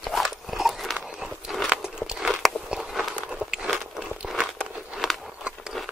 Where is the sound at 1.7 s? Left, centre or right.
Centre.